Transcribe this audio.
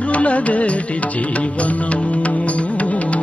నరులదేటి జీవనము.